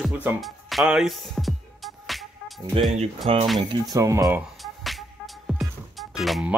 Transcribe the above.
You put some ice, and then you come and get some clamato.